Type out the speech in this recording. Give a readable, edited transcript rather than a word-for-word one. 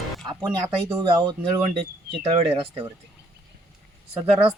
आपण आता इथे उभे आहोत निळवंडे चितळवेढे रस्त्यावरती. सदर रस्ता.